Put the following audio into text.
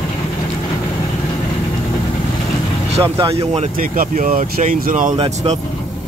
Sometimes you want to take up your chains and all that stuff.